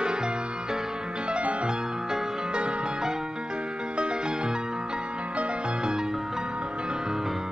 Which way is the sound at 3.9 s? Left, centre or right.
Right.